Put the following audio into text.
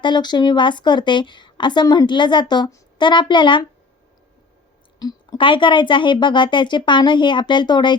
लक्ष्मी वास करते असं म्हटलं जातं. तर आपल्याला काय करायचं आहे बघा, त्याचे पानं हे आपल्याला तोडायचे.